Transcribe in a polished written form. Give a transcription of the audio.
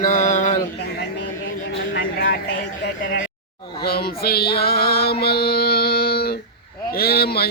எங்கள் மீது எங்கள் மன்றாட்டை கேட்டருளும். முகம் செய்யாமல்.